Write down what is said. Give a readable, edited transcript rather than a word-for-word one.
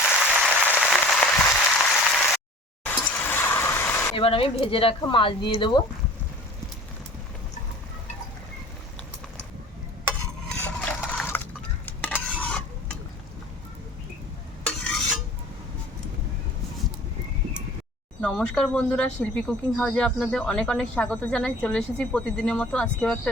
এবার আমি ভেজে রাখা মাছ দিয়ে দেবো। নমস্কার বন্ধুরা, শিল্পী কুকিং হাউসে আপনাদের অনেক অনেক স্বাগত জানাই। চলে এসেছি প্রতিদিনের মতো আজকেও একটা